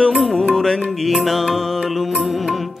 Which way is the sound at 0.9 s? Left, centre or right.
Centre.